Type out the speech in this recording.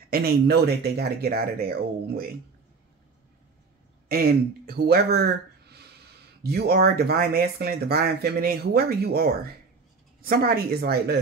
And they know that they got to get out of their own way. And whoever you are, divine masculine, divine feminine, whoever you are, somebody is like,